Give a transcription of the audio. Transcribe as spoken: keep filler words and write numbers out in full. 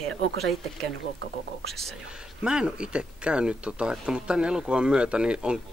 Onko sä itse käynyt luokkakokouksessa jo? Mä en ole itse käynyt, tota, että, mutta tämän elokuvan myötä niin on.